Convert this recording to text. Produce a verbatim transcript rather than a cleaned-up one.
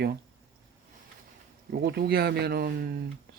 요거 두 개 하면은.